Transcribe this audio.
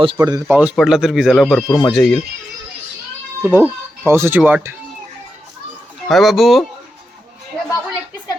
पाऊस पडते, पाऊस पडला तर भिजायला भरपूर मजा येईल. तर भाऊ, पावसाची वाट. हाय बाबू. बाबू.